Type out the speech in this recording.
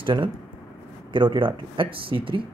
External carotid artery at C3.